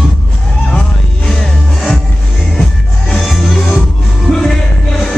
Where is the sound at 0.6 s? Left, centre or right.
Centre.